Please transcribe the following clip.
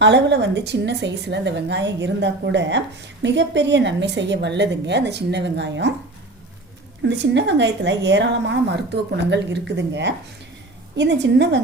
அளவில் வந்து சின்ன சைஸில் இந்த வெங்காயம் இருந்தால் கூட மிகப்பெரிய நன்மை செய்ய வல்லதுங்க அந்த சின்ன வெங்காயம். இந்த சின்ன வெங்காயத்தில் ஏராளமான மருத்துவ குணங்கள் இருக்குதுங்க. இந்த சின்ன